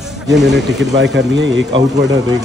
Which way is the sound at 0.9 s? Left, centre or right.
Right.